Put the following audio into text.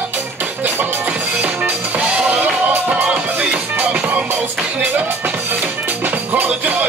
With the folks. Call the law, call the police, call Trumbo, skating it up. Call the judge.